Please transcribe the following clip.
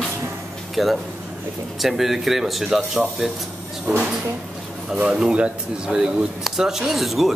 Che sempre di crema, c'è da chocolate, it's good. Okay. Allora, nougat is very good. Stracciatella is good.